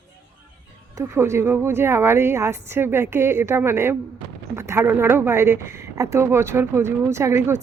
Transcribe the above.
তো ফৌজিবাবু যে আবার এই আসছে ব্যাকে, এটা মানে ধারণারও বাইরে। এত বছর ফৌজিবাবু চাকরি করছে।